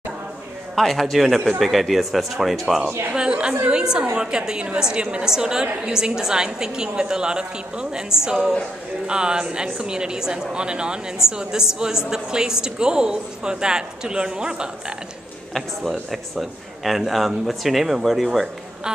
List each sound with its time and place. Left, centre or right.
0.7 s speech: centre
3.1 s a woman's voice: centre
15.5 s speech: centre